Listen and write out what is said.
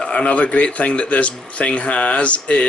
Another great thing that this thing has